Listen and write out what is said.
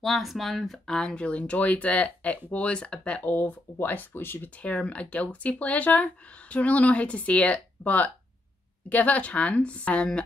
last month and really enjoyed it. It was a bit of what I suppose you would term a guilty pleasure. I don't really know how to say it, but give it a chance.